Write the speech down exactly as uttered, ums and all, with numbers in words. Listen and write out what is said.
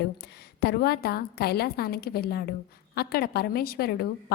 తరువాత కైలాసానికి వెళ్ళాడు. అక్కడ పరమేశ్వరుడు.